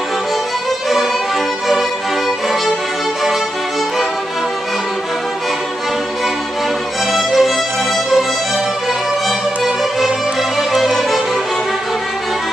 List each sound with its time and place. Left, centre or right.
7.1 s music: centre
9.6 s music: centre